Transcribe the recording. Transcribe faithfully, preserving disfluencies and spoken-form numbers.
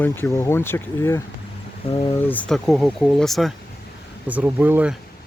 Маленький вагончик, і е, з такого колеса зробили.